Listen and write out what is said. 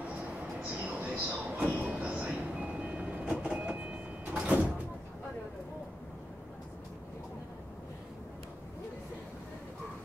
次の電車をご利用ください。